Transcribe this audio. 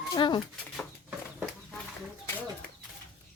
อ้าว